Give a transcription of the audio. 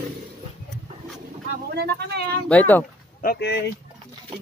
Ah, mauna na kami, ha? Ba ito? Okay.